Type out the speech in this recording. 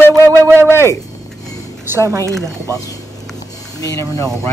Wait. This guy might need to help us. You may never know, right?